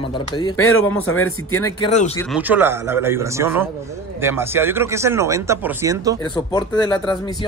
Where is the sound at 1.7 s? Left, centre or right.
Centre.